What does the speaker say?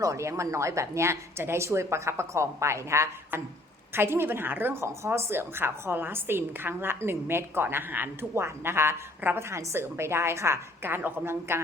หล่อเลี้ยงมันน้อยแบบนี้จะได้ช่วยประคับประคองไปนะคะ ใครที่มีปัญหาเรื่องของข้อเสื่อมค่ะคอลลาสตินครั้งละ 1 เม็ดก่อนอาหารทุกวันนะคะ รับประทานเสริมไปได้ค่ะ การออกกำลังกาย